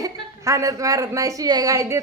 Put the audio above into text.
हानत मारत नाही, शिव्या गाय देत.